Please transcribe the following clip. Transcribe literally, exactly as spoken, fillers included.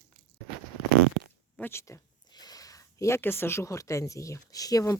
Бачите, як я сажу гортензії. Ще вам.